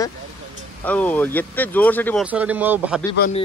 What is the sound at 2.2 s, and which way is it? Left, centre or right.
Speech, centre.